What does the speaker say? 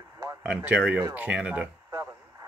Ontario, Canada.